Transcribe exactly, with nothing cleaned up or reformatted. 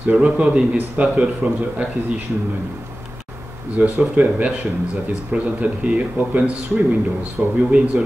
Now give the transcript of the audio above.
The recording is started from the acquisition menu. The software version that is presented here opens three windows for viewing the